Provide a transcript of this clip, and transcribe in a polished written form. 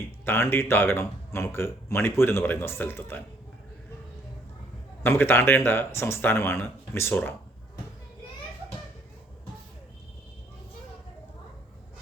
താണ്ടിയിട്ടാകണം നമുക്ക് മണിപ്പൂർ എന്ന് പറയുന്ന സ്ഥലത്തെത്താൻ. നമുക്ക് താണ്ടേണ്ട സംസ്ഥാനമാണ് മിസോറാം.